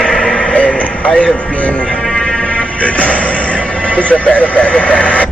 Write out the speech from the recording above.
And I have been. Who's that?